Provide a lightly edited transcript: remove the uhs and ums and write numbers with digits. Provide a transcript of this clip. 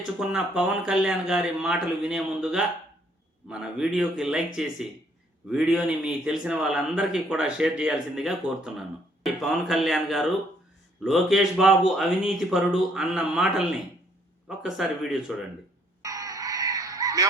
తెచ్చుకున్న పవన్ కళ్యాణ్ గారి మాటలు వినే ముందుగా మన వీడియోకి లైక్ చేసి వీడియోని మీ తెలిసిన వాళ్ళందరికీ కూడా షేర్ చేయాల్సిందిగా కోరుతున్నాను. పవన్ కళ్యాణ్ గారు లోకేష్ బాబు అవినీతి పరుడు అన్న మాటల్ని ఒక్కసారి వీడియో చూడండి. మీ.